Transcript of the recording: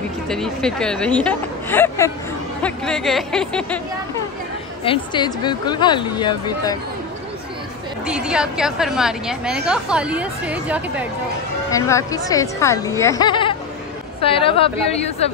की तारीफें कर रही है, पकड़े गए। एंड स्टेज बिल्कुल खाली है अभी तक। दीदी आप क्या फरमा रही हैं? मैंने कहा खाली है स्टेज, जाके बैठ जाओ। एंड बाकी स्टेज खाली है। सायरा भाभी और यूसुफ।